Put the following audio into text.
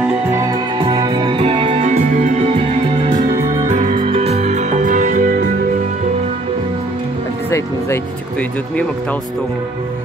Обязательно зайдите, кто идет мимо, к Толстому.